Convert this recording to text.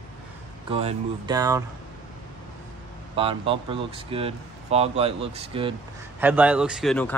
Go ahead and move down. Bottom bumper looks good. Fog light looks good. Headlight looks good. No